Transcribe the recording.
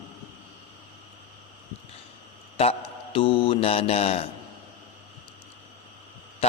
Ta'tunana.